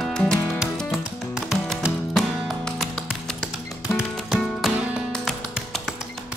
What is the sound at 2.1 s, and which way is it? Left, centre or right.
Music, centre.